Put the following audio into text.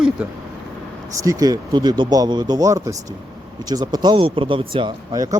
Скільки туди додали до вартості, і чи запитали у продавця, а яка